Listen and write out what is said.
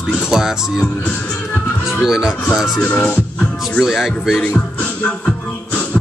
Be classy, and it's really not classy at all. It's really aggravating.